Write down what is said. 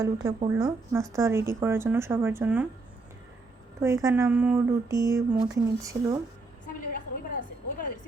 উঠে পড়লো নাস্তা রেডি করার জন্য সবার জন্য। তো এখানে আম্মু রুটি মথে নিচ্ছিল।